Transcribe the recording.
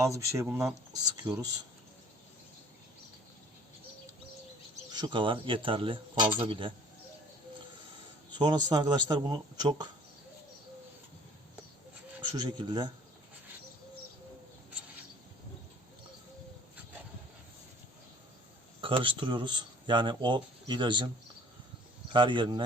Az bir şey bundan sıkıyoruz. Şu kadar yeterli, fazla bile. Sonrasında arkadaşlar bunu çok şu şekilde karıştırıyoruz. Yani o ilacın her yerine.